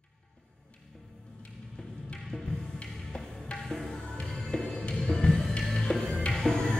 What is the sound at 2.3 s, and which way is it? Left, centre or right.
Music, left.